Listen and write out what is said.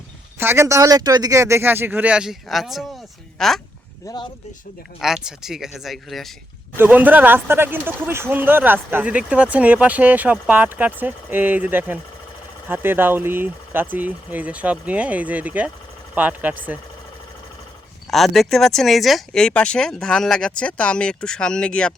থাকেন তাহলে, একটু ওইদিকে দেখে আসি, ঘুরে আসি। আচ্ছা, হ্যাঁ, আচ্ছা ঠিক আছে, যাই ঘুরে আসি। তো বন্ধুরা, রাস্তাটা কিন্তু খুবই সুন্দর রাস্তা। এই যে দেখতে পাচ্ছেন এ পাশে সব পাট কাটছে, এই যে দেখেন হাতে দাউলি কাঁচি, এই যে সব নিয়ে এই যে এদিকে পাট কাটছে। আর দেখতে পাচ্ছেন এই যে এই পাশে ধান লাগাচ্ছে। তো আমি একটু সামনে গিয়ে।